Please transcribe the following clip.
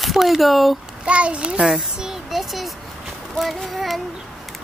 Fuego. Guys, you see this is 100.